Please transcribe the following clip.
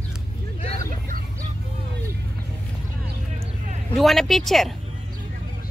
You want a picture?